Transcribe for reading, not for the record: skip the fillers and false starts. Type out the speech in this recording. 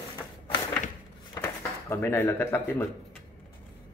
Còn bên này là cắt lắp chết mực.